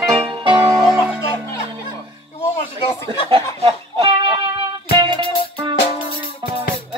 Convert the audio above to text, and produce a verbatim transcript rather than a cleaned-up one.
You won't mash it down. You won't mash it down.